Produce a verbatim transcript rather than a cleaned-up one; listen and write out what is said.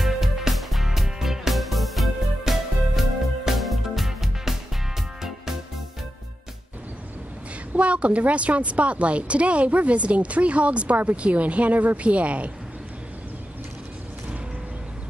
Welcome to Restaurant Spotlight. Today we're visiting Three Hogs Barbecue in Hanover, P A.